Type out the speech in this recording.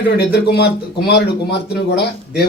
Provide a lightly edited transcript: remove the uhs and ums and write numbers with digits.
ఇద్దరు కుమారుడు కుమార్తెను కూడా దేవుడు.